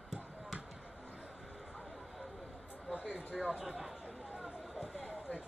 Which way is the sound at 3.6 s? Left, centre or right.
Centre.